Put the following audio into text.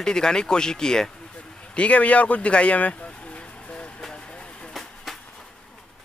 दिखाने की कोशिश की है। ठीक है भैया, और कुछ दिखाइए हमें।